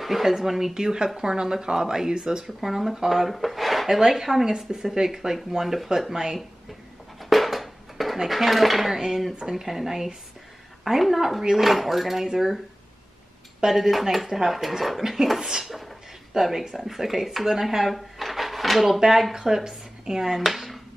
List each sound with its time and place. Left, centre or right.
0.0 s speech: centre
7.2 s a sound: centre
8.3 s speech: centre
13.7 s speech: centre
15.6 s a sound: centre
16.3 s speech: centre